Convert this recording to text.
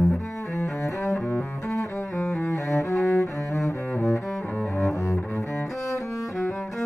(no speech)